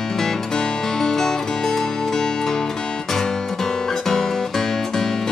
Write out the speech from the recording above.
(no speech)